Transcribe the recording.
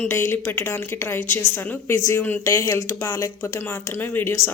Daily పెట్టడానికి try చేస్తాను. Busy ఉంటే, హెల్త్ బాగాలేకపోతే మాత్రమే వీడియోస్.